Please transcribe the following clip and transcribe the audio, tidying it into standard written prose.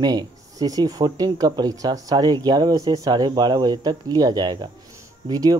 में CC 14 का परीक्षा 11:30 बजे से 12:30 बजे तक लिया जाएगा। वीडियो।